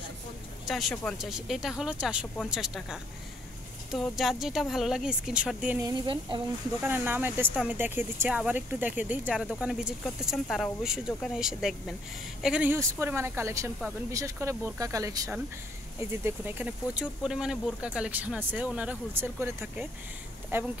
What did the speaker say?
450। এটা হলো 450 টাকা। তো যার যেটা ভালো লাগে স্ক্রিনশট দিয়ে নিয়ে নেবেন। এবং দোকানের নাম অ্যাড্রেস তো আমি দেখিয়ে দিচ্ছি, আবার একটু দেখিয়ে দিই। যারা দোকানে ভিজিট করতে চান তারা অবশ্যই দোকানে এসে দেখবেন। এখানে হিউজ পরিমাণে কালেকশন পাবেন, বিশেষ করে বোরকা কালেকশন। এই যে দেখুন, এখানে প্রচুর পরিমাণে বোরকা কালেকশন আছে, ওনারা হোলসেল করে থাকে। এবং